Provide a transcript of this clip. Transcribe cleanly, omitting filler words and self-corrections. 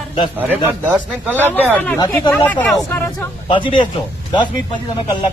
10. અરે પણ 10 ને કલાક બેહાડજો. નથી કલાક કરો. આવું કરો છો? પછી બેસજો, 10 મિનિટ પછી તમે કલાક.